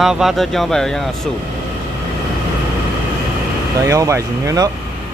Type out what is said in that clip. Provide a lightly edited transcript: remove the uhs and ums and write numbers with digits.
发车将百有样的树，等100今天了。